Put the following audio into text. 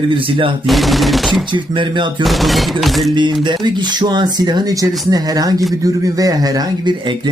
Bir silah diyebilirim. Çift çift mermi atıyor otomatik özelliğinde. Tabii ki şu an silahın içerisinde herhangi bir dürbün veya herhangi bir eklenti